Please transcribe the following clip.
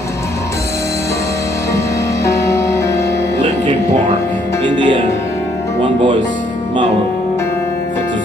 Linkin Park, In the End, One Voice, Mauro.